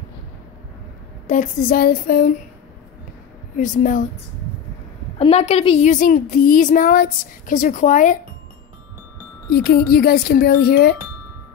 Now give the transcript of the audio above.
That's the xylophone. Here's the mallets. I'm not going to be using these mallets because they're quiet. You guys can barely hear it.